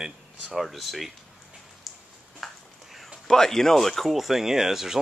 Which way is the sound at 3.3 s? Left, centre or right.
Centre.